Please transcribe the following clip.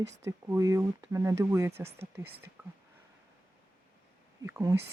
І от мене дивує ця статистика. І комусь.